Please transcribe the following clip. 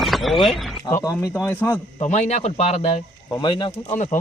હોવે. આ તો અમે તો અહીં સાંજ. ભમાઈ નાખો ને પારદ આવે. ભમાઈ નાખું. અમે.